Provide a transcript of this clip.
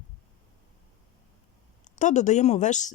Та додаємо весь